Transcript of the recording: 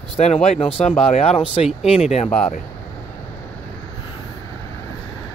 Standing waiting on somebody. I don't see any damn body.